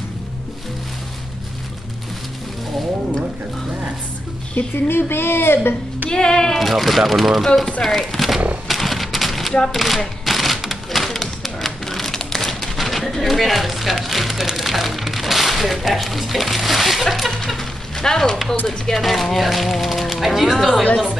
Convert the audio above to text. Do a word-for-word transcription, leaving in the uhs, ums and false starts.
Oh, look at that. It's a new bib. Yay! You can help with that one, Mom. Oh, sorry. Dropping my. I ran out of scotch tape, so I ended up having to use that clear packing tape. That'll hold it together. Yeah. I used only a little bit.